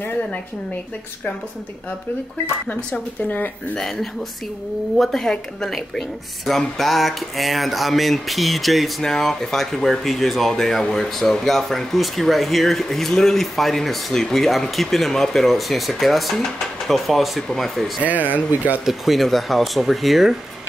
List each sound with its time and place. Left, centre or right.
2.7 s speech: left
3.7 s speech: centre
18.0 s speech: right
18.9 s speech: centre